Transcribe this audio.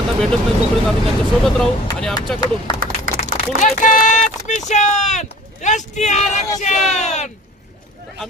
भेटत नाही तोपर्यंत आम्ही त्यांच्यासोबत राहू आणि आमच्याकडून एकच मिशन, ST आरक्षण. आम्ही.